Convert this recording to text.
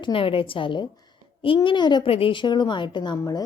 എവിടെ വെച്ചാൽ ഇങ്ങനെ ഓരോ പ്രതീക്ഷകളുമായിട്ട് നമ്മൾ